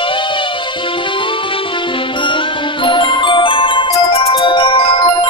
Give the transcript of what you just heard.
(no speech)